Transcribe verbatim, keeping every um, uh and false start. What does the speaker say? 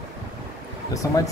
Já são mais de